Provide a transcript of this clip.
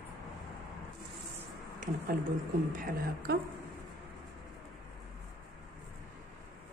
كنقلبوا لكم بحال هكا.